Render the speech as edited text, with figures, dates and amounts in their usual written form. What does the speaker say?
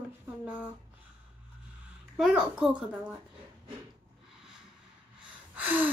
No. I got Cocomelon.